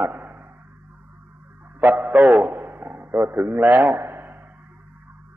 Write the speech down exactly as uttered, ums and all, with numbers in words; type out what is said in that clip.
ปัตโต ก็ถึงแล้ว